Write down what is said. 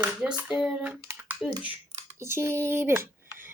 Gösteriyorum. 3, 2, 1.